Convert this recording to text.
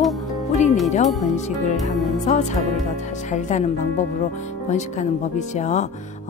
뿌리 내려 번식을 하면서 자구를 더 잘 다는 방법으로 번식하는 법이죠.